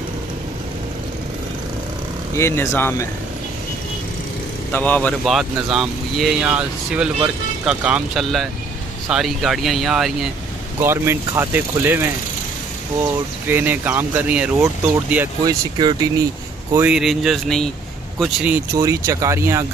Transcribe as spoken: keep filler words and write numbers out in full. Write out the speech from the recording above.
ये निज़ाम है, तबाह बर्बाद निज़ाम। ये यहाँ सिविल वर्क का काम चल रहा है, सारी गाड़ियाँ यहाँ आ रही हैं, गवर्नमेंट खाते खुले हुए हैं, वो ट्रेनें काम कर रही हैं, रोड तोड़ दिया, कोई सिक्योरिटी नहीं, कोई रेंजर्स नहीं, कुछ नहीं, चोरी चकारियाँ।